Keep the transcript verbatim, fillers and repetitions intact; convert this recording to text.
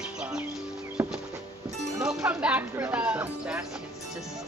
They'll come back for the baskets. Just.